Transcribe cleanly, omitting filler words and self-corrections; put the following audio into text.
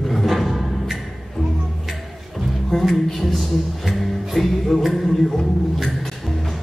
When you kiss me, fever when you hold me.